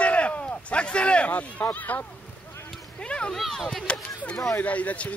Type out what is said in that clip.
Accélère. Frappe, frappe, frappe. Mais non, il a tiré.